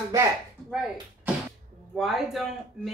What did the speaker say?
Back. Right. Why don't men